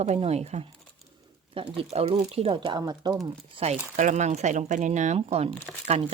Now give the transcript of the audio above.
ไปหน่อยค่ะ ก็หยิบเอาลูกที่เราจะเอามาต้ม ใส่กระมังใส่ลงไปในน้ำก่อนกัน